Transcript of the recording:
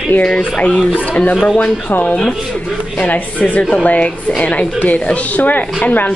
Ears, I used a number 1 comb and I scissored the legs and I did a short and round